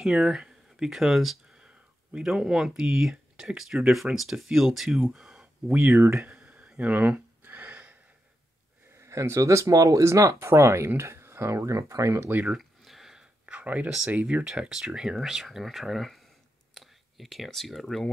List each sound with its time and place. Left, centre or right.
0.0 s speech: centre
5.7 s speech: right
6.8 s a sound: right
8.9 s speech: right
10.0 s speech: right
12.5 s a sound: centre
13.5 s a sound: right
14.2 s speech: centre
16.7 s whispering: centre
17.5 s speech: centre